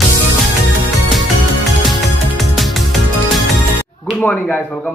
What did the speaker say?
Good morning guys, welcome.